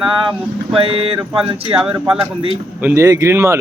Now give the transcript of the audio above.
30 రూపాయల నుంచి 50 రూపాయలకు ఉంది. ఉంది గ్రీన్ మాల్.